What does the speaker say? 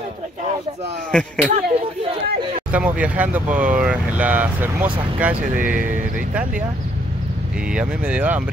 Estamos viajando por las hermosas calles de Italia y a mí me dio hambre.